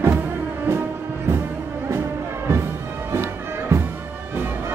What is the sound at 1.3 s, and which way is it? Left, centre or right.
Music, right.